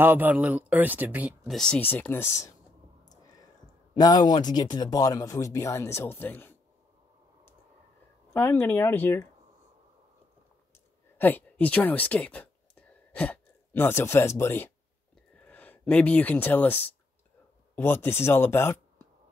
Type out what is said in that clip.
How about a little earth to beat the seasickness? Now I want to get to the bottom of who's behind this whole thing. I'm getting out of here. Hey, he's trying to escape. Not so fast, buddy. Maybe you can tell us what this is all about?